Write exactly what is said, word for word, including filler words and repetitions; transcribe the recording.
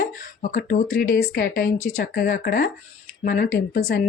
ఒక two three days కేటాయించి చక్కగా అక్కడ మనం టెంపుల్స్ అన్ని.